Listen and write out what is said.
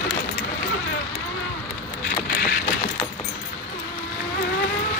(no speech)